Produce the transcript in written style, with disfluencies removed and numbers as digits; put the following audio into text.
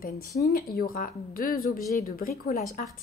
Painting. Il y aura deux objets de bricolage artistique.